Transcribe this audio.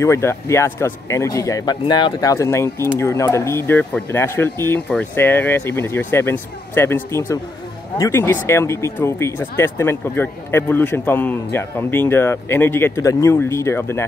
You were the Azkals energy guy, but now 2019, you're now the leader for the national team, for Ceres, even your sevens team. So, do you think this MVP trophy is a testament of your evolution from being the energy guy to the new leader of the